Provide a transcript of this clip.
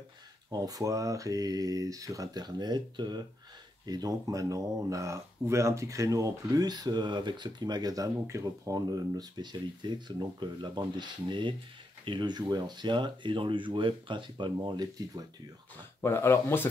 en foire et sur Internet. Et donc maintenant, on a ouvert un petit créneau en plus avec ce petit magasin donc, qui reprend nos spécialités, c'est donc la bande dessinée et le jouet ancien, et dans le jouet principalement les petites voitures, quoi. Voilà, alors moi ça